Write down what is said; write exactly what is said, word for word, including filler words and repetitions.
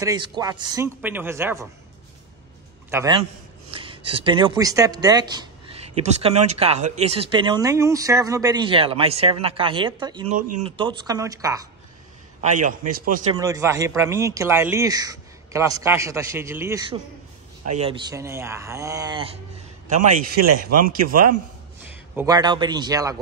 Três, quatro, cinco pneus reserva. Tá vendo? Esses pneus pro step deck e pros caminhões de carro. Esses pneus nenhum serve no berinjela, mas serve na carreta e no, e no todos os caminhões de carro. Aí, ó, minha esposa terminou de varrer pra mim, que lá é lixo. Aquelas caixas tá cheias de lixo. Aí, a bichinha aí, é. Tamo aí, filé. Vamos que vamos. Vou guardar o berinjela agora.